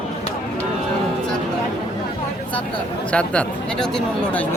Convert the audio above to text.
চার দাঁত। এটাও 3 মণ লোড আসবে।